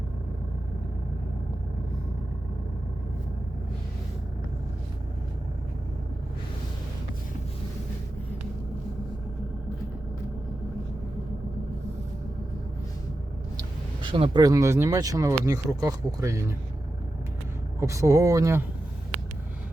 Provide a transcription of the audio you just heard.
Машина пригнана з Німеччини, в одних руках в Україні. Обслуговування.